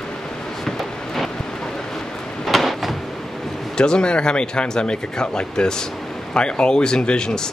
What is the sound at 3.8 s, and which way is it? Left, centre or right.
Speech, left.